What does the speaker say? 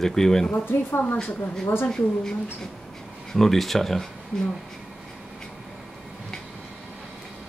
Exactly when? About 3-4 months ago. It wasn't 2 months ago. No discharge, huh? No.